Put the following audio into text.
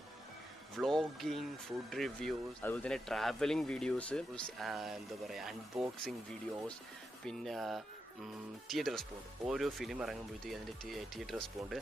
Vlogging, food reviews, അതുപോലെ തന്നെ travelling videos, എന്താ പറയുക, അൺബോക്സിങ് വീഡിയോസ്, പിന്നെ തിയേറ്റർ റെസ്പോണ്ട്. ഓരോ ഫിലിം ഇറങ്ങുമ്പോഴത്തേക്ക് അതിന്റെ തിയേറ്റർ റെസ്പോണ്ട്.